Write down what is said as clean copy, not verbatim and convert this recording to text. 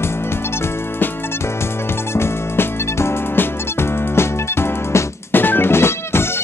(no speech)